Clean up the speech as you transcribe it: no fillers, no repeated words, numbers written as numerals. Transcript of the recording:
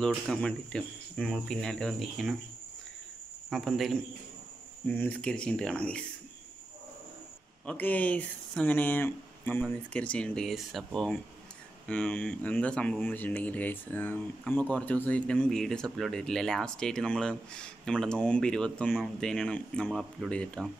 കൊടുക്കാൻ വേണ്ടിയിട്ട് നമ്മൾ പിന്നാലെ വന്നിരിക്കണം. അപ്പോൾ എന്തായാലും നിസ്കരിച്ചിട്ട് കാണാം guys. Okay guys, അങ്ങനെ നമ്മൾ നിസ്കരിച്ചിട്ടുണ്ട് ഗൈസ്. അപ്പോൾ എന്താ സംഭവം വെച്ചിട്ടുണ്ടെങ്കിൽ ഗൈസ്, നമ്മൾ കുറച്ച് ദിവസമായിട്ടൊന്നും വീഡിയോസ് അപ്ലോഡ് ചെയ്തിട്ടില്ല. ലാസ്റ്റായിട്ട് നമ്മൾ നമ്മുടെ നോമ്പ് 21-ാമത്തേനാണ് നമ്മൾ അപ്ലോഡ് ചെയ്തിട്ടോ.